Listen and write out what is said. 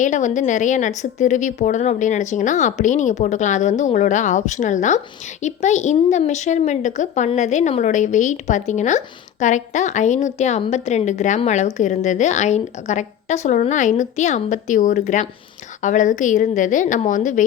மேலே வந்து நிறைய நட்ஸு திருவி போடணும் அப்படின்னு நினச்சிங்கன்னா அப்படியே நீங்கள் போட்டுக்கலாம். அது வந்து உங்களோட ஆப்ஷனல் தான். இப்போ இந்த மெஷர்மெண்ட்டுக்கு பண்ணதே நம்மளுடைய வெயிட் பார்த்திங்கன்னா கரெக்டாக 552 கிராம் அளவுக்கு இருந்தது. கரெக்டாக சொல்லணும்னா 551 கிராம் அவ்வளவுக்கு இருந்தது. நம்ம வந்து